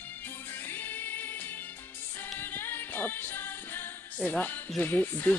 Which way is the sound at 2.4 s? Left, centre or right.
Left.